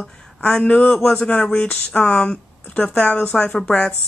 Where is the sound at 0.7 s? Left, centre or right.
Left.